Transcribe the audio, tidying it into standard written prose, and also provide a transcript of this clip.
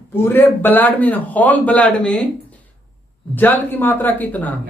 पूरे ब्लड में, whole blood में जल की मात्रा कितना?